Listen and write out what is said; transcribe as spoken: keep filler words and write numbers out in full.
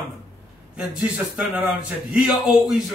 Then Jesus turned around and said, "Hear, O Israel."